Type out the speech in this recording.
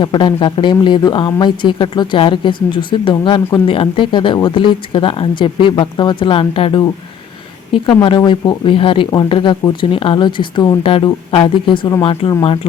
చెప్పడానికి అక్కడేం లేదు. ఆ అమ్మాయి చీకట్లో చారుకేశుని చూసి దొంగ అనుకుంది అంతే కదా, వదిలేయచ్చు కదా అని చెప్పి భక్తవత్సల అంటాడు. ఇక మరోవైపు విహారి ఒంటరిగా కూర్చుని ఆలోచిస్తూ ఉంటాడు. ఆదికేశవుల మాటలు.